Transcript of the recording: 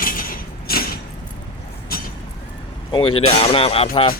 ผมก็สิได้อาบน้ำอาบท่า